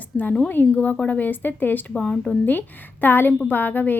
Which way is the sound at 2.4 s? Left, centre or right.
Left.